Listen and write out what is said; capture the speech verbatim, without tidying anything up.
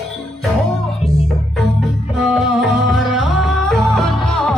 Ora.